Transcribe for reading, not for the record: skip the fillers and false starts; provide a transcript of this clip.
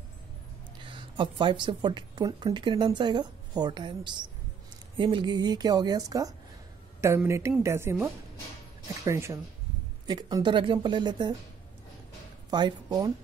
अब 5 से 20 कितने टाइम्स आएगा, 4 टाइम्स। ये मिल गई। ये क्या हो गया इसका terminating decimal expansion. एक अंदर एग्जांपल ले लेते हैं, 5 अपॉन।